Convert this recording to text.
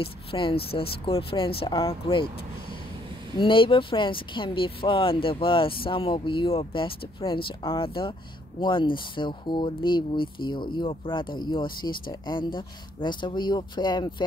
Friends, school friends are great. Neighbor friends can be fun, but some of your best friends are the ones who live with you, your brother, your sister, and the rest of your family.